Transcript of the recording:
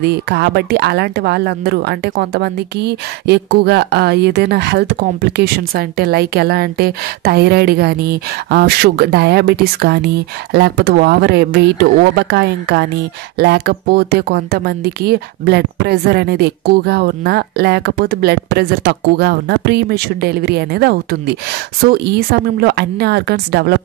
కాబట్టి అలాంటి వాళ్ళందరూ అంటే కొంతమందికి ఎక్కువగా ఏదైనా హెల్త్ కాంప్లికేషన్స్ అంటే లైక్ ఎలా అంటే థైరాయిడ్ కానీ, షుగర్, డయాబెటీస్ కానీ, లేకపోతే ఓవర్ వెయిట్ ఊబకాయం కానీ, లేకపోతే కొంతమందికి బ్లడ్ ప్రెషర్ అనేది ఎక్కువగా ఉన్నా, లేకపోతే బ్లడ్ ప్రెషర్ తక్కువగా ఉన్నా ప్రీమెచ్యూర్ డెలివరీ అనేది అవుతుంది. సో ఈ సమయంలో అన్ని ఆర్గన్స్ డెవలప్